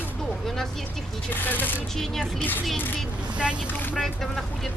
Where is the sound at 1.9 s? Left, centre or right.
Centre.